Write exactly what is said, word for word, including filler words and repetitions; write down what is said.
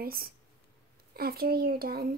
After you're done,